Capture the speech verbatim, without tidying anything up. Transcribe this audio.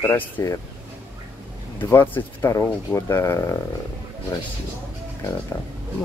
Расти двадцать второго года в России, когда там. Ну,